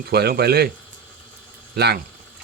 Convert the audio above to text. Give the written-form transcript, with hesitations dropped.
ถ้วยลงไปเลย ล้าง